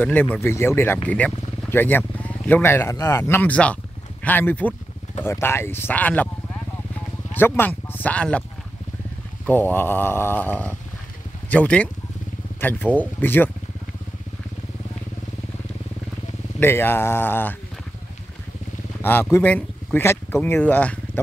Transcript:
Lên một video để làm kỷ niệm cho anh em. Lúc này là 5 giờ 20 phút ở tại xã An Lập, Dốc Măng, xã An Lập của Dầu Tiếng, thành phố Bình Dương. Để quý mến quý khách cũng như.